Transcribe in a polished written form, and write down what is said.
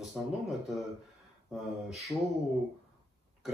В основном это шоу.